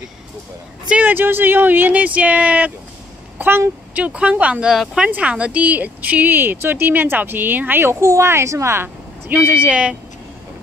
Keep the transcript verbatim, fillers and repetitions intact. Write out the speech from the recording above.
这个就是用于那些宽就宽广的、宽敞的地区域做地面找平，还有户外是吗？用这些。